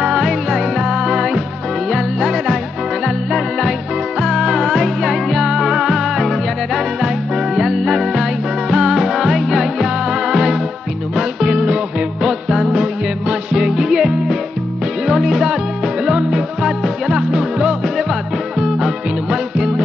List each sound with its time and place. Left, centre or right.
0.0 s music: centre
3.3 s music: centre; by 13.6 s right
13.6 s music: centre